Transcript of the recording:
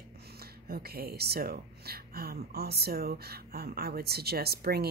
Okay, so also I would suggest bringing